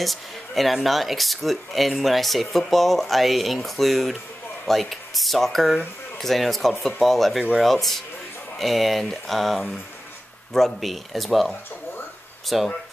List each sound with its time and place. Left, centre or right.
0.0 s speech: centre